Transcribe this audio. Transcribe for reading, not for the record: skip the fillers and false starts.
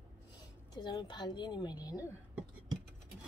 त्यो जम्मै फालिदिएँ नि मैले, होइन।